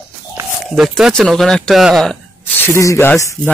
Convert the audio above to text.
দেখতে পাচ্ছেন ওখানে একটা শিরিষ গাছ।